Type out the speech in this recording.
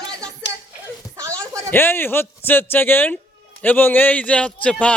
এই হচ্ছে সেকেন্ড এবং এই যে হচ্ছে ফার্স্ট।